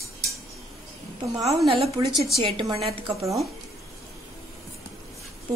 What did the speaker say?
இப்போ மாவு நல்லா புளிச்சிருச்சு 8 மணி நேரத்துக்கு அப்புறம். இப்போ